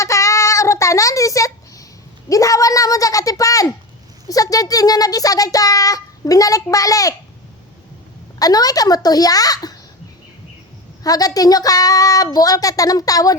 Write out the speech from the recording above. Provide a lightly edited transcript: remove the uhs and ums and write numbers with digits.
Ka urutanan, isa't ginhawa namon dya ka Atipan. Isa't dya tinyo nagisagad ka binalik-balik. Ano, way kamo to hiya? Hagad tinyo ka buol ka tanang tawo.